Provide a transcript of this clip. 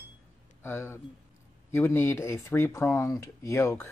You would need a three-pronged yoke.